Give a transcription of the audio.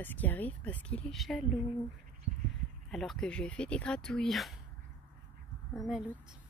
Ce qui arrive parce qu'il est jaloux. Alors que je lui ai fait des gratouilles. Hein, ma loute.